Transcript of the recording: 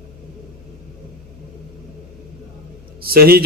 सही।